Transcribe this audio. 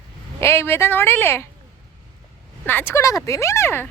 ಏ ವೇದ, ನೋಡಿಲ್ಲ, ನಾಚ್ಕೊಳಕತ್ತಿ ನೀನು.